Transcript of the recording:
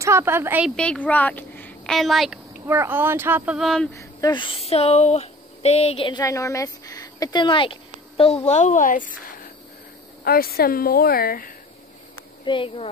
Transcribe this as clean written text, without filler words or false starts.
Top of a big rock, and like we're all on top of them. They're so big and ginormous. But then like below us are some more big rocks.